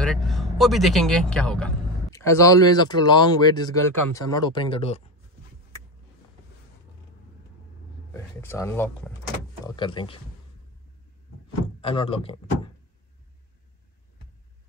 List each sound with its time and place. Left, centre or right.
0.0 s speech: centre
8.1 s speech: centre
11.8 s speech: centre